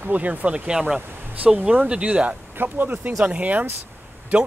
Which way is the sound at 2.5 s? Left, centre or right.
Right.